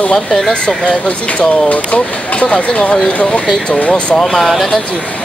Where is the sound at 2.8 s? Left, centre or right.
Left.